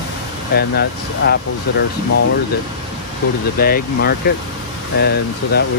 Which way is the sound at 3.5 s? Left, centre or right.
Left.